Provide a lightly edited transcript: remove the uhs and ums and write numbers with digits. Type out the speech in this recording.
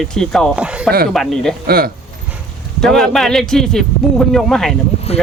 ขที่เก่าปัจจุบันนี้เด้ เออ แต่ว่าบ้านเลขที่ที่ปู่เพิ่นยกมาให้น่ะมัน